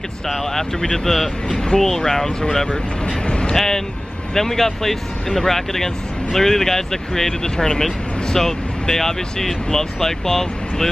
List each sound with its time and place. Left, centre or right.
0.3 s speech: centre
3.3 s vehicle: left
3.5 s speech: centre